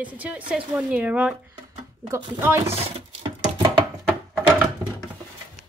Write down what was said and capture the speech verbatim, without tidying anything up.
So until it says one year, right? We've got the ice.